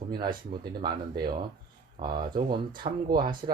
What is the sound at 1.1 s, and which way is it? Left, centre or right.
Speech, right.